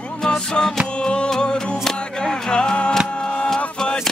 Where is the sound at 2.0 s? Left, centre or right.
Centre.